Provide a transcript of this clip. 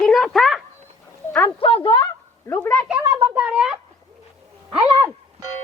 નો થા. આમ તો જો, લુગડા કેવા બગાડે. હાલ આમ.